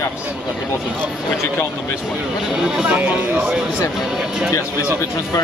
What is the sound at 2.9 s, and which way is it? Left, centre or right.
Speech, right.